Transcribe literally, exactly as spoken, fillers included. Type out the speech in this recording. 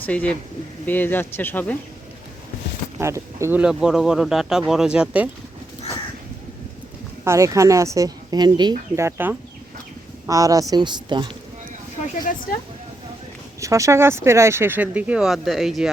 এই যে বেয়ে যাচ্ছে সবে। আর এগুলো বড় বড় ডাটা, বড় জাতের। আর এখানে আছে ভেন্ডি ডাটা, আর আছে উস্তা। শশা গাছটা? শশা গাছ প্রায় শেষের দিকে। ও এই যে।